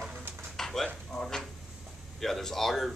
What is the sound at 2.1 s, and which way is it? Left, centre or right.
Speech, centre.